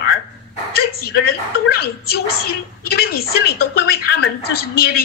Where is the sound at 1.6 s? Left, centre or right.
Left.